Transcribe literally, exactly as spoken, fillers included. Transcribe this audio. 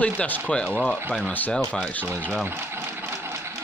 Played this quite a lot by myself actually as well.